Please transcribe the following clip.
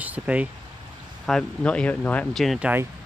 Used to be. I'm not here at night, I'm during the day.